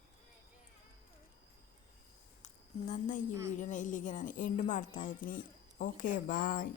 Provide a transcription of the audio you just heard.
ನನ್ನ ಈ ವಿಡಿಯೋನ ಇಲ್ಲಿಗೆ ನಾನು ಎಂಡ್ ಮಾಡ್ತಾಯಿದ್ದೀನಿ. Okay, bye.